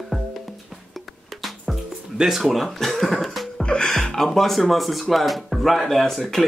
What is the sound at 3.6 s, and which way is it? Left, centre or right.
Music, centre.